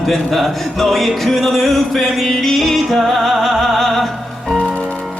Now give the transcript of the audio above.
된다. 너의 근원은 패밀리다.